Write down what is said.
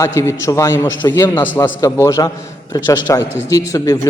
Відчуваємо, що є в нас ласка Божа, причащайтесь, йдіть собі в.